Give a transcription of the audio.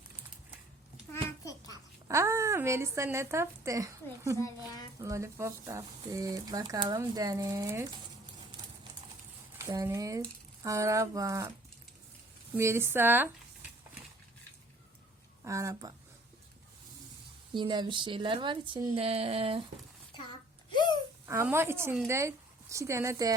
Ha, tekrar. Aa, Melisa ne taptı? Ne güzel ya. Lollipop taptı. Bakalım Deniz. Deniz. Araba. Melisa. Araba. Yine bir şeyler var içinde. Tap. Ama içinde iki tane.